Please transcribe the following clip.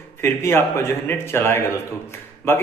फिर भी आपका जो है नेट चलाएगा दोस्तों। बाकी।